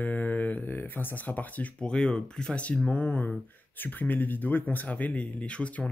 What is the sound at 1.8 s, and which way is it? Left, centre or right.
Speech, centre.